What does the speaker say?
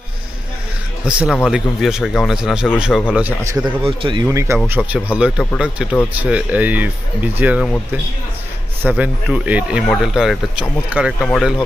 আসসালামু আলাইকুম ভিউয়ার, সবাই কেমন আছেন? আশা করি সবাই ভালো আছেন। আজকে দেখাবো হচ্ছে ইউনিক এবং সবচেয়ে ভালো একটা প্রোডাক্ট, যেটা হচ্ছে এই বিজিআর এর মধ্যে 728 এই মডেলটা। আর একটা চমৎকার একটা মডেল হবে।